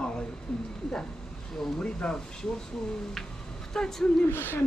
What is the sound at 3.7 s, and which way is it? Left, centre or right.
Speech, centre.